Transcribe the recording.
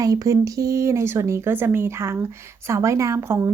ในพื้นที่ในส่วนนี้ก็จะมีทั้งสระว่ายน้ำของ